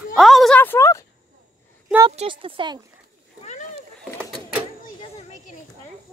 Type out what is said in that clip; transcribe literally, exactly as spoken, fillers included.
Oh, was that a frog? Nope, just the thing. It really doesn't make any sense.